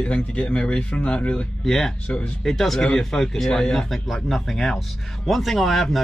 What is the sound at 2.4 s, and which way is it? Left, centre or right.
Speech, centre.